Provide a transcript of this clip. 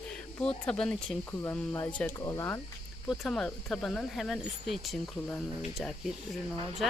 Bu taban için kullanılacak olan, bu tabanın hemen üstü için kullanılacak bir ürün olacak.